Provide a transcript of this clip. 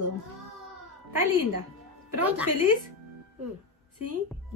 Tá linda. Pronto, feliz? Sim?